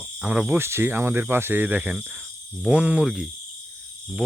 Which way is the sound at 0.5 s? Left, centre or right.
Right.